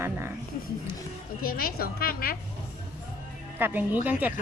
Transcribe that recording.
นะ โอเคไหมสองข้างนะ จับอย่างนี้ยังเจ็บอยู่